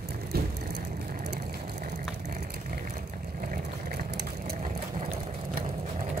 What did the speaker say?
(no speech)